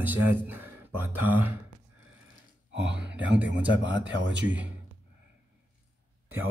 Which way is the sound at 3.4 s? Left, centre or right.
Right.